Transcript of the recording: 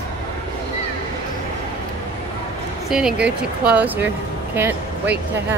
See any Gucci clothes you can't wait to have?